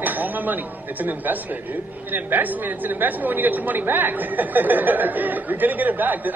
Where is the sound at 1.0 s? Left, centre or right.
Right.